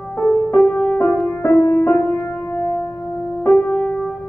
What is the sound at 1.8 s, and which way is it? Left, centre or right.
Music, centre.